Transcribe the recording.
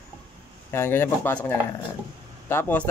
Yan, ganyan pagpasok niya. Yan. Tapos,